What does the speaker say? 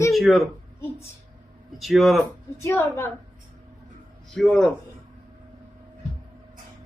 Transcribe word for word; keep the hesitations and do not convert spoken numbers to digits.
İçiyorum. İç. İçiyorum. İçiyorum. İçiyorum.